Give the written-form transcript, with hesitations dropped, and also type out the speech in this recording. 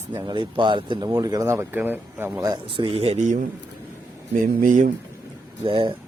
ഞങ്ങൾ ഈ പാലത്തിന്റെ മുകളിൽ കൂടെ നടക്കണ്. നമ്മളെ ശ്രീഹരിയും മിമ്മിയും.